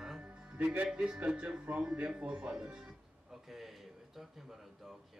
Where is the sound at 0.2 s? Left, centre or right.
Right.